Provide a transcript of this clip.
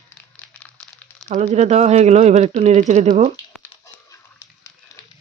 কালো জিরা দেওয়া হয়ে গেল, এবার একটু নেড়ে চেড়ে দেবো।